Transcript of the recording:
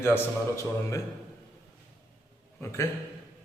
చేస్తున్నారో చూడండి. ఓకే.